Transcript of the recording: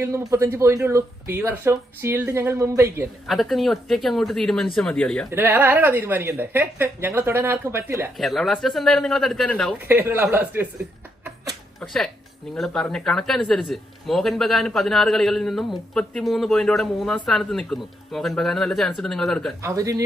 നിന്ന് 35 പോയിന്റ് ഉള്ളൂ. ഈ വർഷം ഷീൽഡ് ഞങ്ങൾ മുംബൈക്ക് തന്നെ. അതൊക്കെ നീ ഒറ്റയ്ക്ക് അങ്ങോട്ട് തീരുമാനിച്ചാൽ മതി അളിയാ. പിന്നെ വേറെ ആരാടാ തീരുമാനിക്കണ്ടേ? ഞങ്ങളെ തൊടാൻ ആർക്കും പറ്റില്ല. കേരള ബ്ലാസ്റ്റേഴ്സ് എന്തായാലും നിങ്ങളെ തടുക്കാനുണ്ടാവും. കേരള ബ്ലാസ്റ്റേഴ്സ്. പക്ഷേ നിങ്ങൾ പറഞ്ഞ കണക്കനുസരിച്ച് മോഹൻ ബഗാൻ 16 കളികളിൽ നിന്നും 33 പോയിന്റോടെ മൂന്നാം സ്ഥാനത്ത് നിൽക്കുന്നു. മോഹൻ ബഗാന് നല്ല ചാൻസ് ഉണ്ട് നിങ്ങളെ തടുക്കാൻ. അവരിനി.